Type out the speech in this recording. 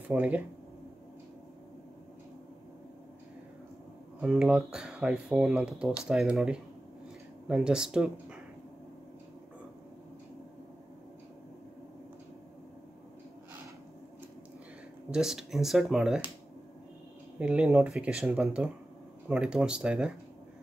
ಫೋನಿಗೆ unlock iPhone ಅಂತ ತೋರಿಸ್ತಾ ಇದೆ ನೋಡಿ. ನಾನು ಜಸ್ಟ್ ಇನ್ಸರ್ಟ್ ಮಾಡಿದೆ, ಇಲ್ಲಿ ನೋಟಿಫಿಕೇಷನ್ ಬಂತು ನೋಡಿ, ತೋರಿಸ್ತಾ ಇದೆ.